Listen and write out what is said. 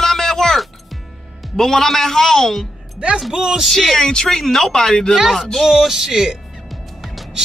I'm at work. But when I'm at home, that's bullshit. She ain't treating nobody to lunch. That's bullshit.